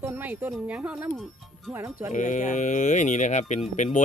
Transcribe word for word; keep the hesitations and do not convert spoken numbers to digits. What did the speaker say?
ต้นไม้ต้นหยังเฮาน้ำหัวน้ำสวน เอ นี่ล่ะจ้ะ ้ยนี่นะครับเป็นเป็นโบ